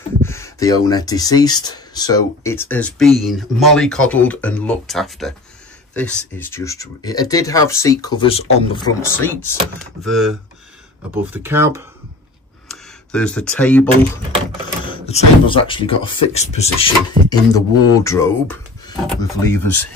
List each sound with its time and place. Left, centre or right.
0.2 s speech: centre
12.6 s speech: centre
14.9 s speech: centre
17.3 s speech: centre